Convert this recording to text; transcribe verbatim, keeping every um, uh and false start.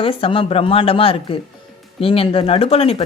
செம்ம பிரம்மாண்டமாக இருக்குது. நீங்கள் இந்த நடுப்பழனி.